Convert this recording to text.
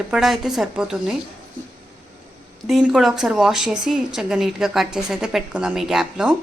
సరిపడా అయితే సరిపోతుంది. దీన్ని కూడా ఒకసారి వాష్ చేసి చక్కగా నీట్గా కట్ చేసి అయితే పెట్టుకుందాం ఈ గ్యాప్లో.